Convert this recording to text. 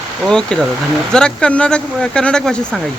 Okay दादा, धन्यवाद. जरा कर्नाटक भाषेत सांगा की.